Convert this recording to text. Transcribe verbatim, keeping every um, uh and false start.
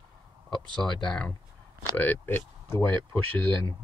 upside down, but it, it, the way it pushes in.